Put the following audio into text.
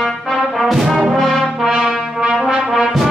(no speech)